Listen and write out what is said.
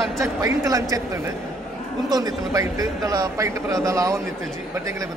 ಅಂಚ ಪೈಂಟ್ ಲಂಚ ಎತ್ತಂಡು ಉಂತೊಂದಿತ್ತು paint ದಲ paint ದಲ ಆವೊಂದಿತ್ತಜಿ. But ಎಂಗ್ಲೆ.